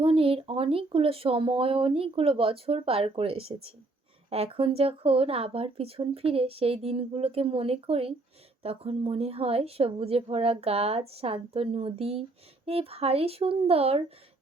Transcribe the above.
জীবনের অনেকগুলো সময়, অনেকগুলো বছর পার করে এসেছি। এখন যখন আবার পিছন ফিরে সেই দিনগুলোকে মনে করি, তখন মনে হয় সবুজে ভরা গাছ, শান্ত নদী, এই ভারী সুন্দর।